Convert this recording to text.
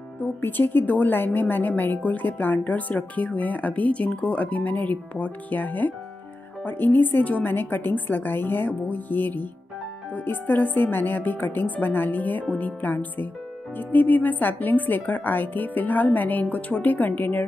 तो पीछे की दो लाइन में मैंने मैरीगोल्ड के प्लांटर्स रखे हुए हैं अभी, जिनको अभी मैंने रिपोर्ट किया है और इन्हीं से जो मैंने कटिंग्स लगाई है वो ये रही। तो इस तरह से मैंने अभी कटिंग्स बना ली है उन्हीं प्लांट से। जितनी भी मैं सैपलिंग्स लेकर आई थी फ़िलहाल मैंने इनको छोटे कंटेनर